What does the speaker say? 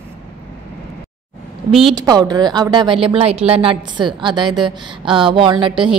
wheat powder, അവിടെ available ആയിട്ടുള്ള nuts, അതായത് വാൾനട്ട്,